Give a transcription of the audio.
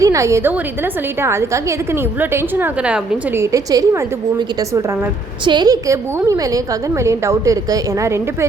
நான் ஏதோ ஒரு இதில் சொல்லிட்டேன், அதுக்காக எதுக்கு நீ இவ்வளோ டென்ஷன் ஆகுற அப்படின்னு சொல்லிட்டு செரி வந்து பூமி கிட்ட சொல்கிறாங்க. செரிக்கு பூமி மேலேயும் ககன் மேலேயும் டவுட் இருக்குது. ஏன்னா ரெண்டு பேர்.